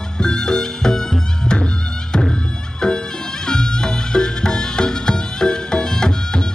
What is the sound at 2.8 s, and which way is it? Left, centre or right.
Music, left.